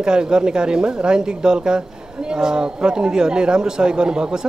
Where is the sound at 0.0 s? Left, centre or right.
Right.